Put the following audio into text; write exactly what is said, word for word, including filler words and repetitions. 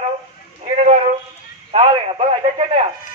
శ్రీను గారు రావాలి. అబ్బాయి తెచ్చండి.